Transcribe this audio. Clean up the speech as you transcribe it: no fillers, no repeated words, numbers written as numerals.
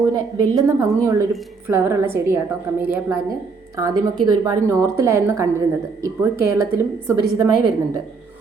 വെല്ലുന്ന ഭംഗിയുള്ളൊരു ഫ്ലവറുള്ള ചെടിയാട്ടോ camellia plant. ആദ്യമൊക്കെ ഇത് ഒരുപാട് നോർത്തിലായിരുന്നു കണ്ടിരുന്നത്. ഇപ്പോൾ കേരളത്തിലും സുപരിചിതമായി വരുന്നുണ്ട്.